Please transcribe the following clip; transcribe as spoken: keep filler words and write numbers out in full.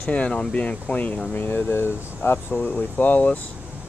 ten on being clean. I mean, it is absolutely flawless.